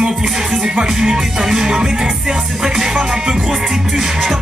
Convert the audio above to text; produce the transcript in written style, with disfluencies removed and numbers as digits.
Pour cette raison que ma gimmick est un homo. Mes concerts, c'est vrai que les fans un peu grosse attitude.